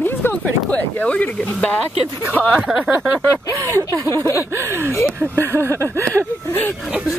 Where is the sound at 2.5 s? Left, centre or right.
Centre.